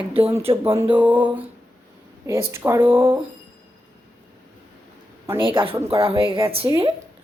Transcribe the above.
একদম চোখ বন্ধ, রেস্ট করো। অনেক আসন করা হয়ে গেছে।